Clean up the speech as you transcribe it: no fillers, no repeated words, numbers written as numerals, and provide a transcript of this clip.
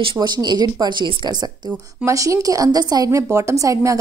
Dish washing agent purchase कर सकते हो। मशीन के अंदर साइड में, बॉटम साइड में अगर